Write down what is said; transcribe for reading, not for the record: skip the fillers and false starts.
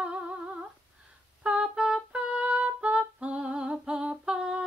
Pa pa pa pa pa pa pa.